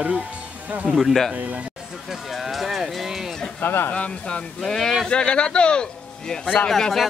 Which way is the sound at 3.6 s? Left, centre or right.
Left.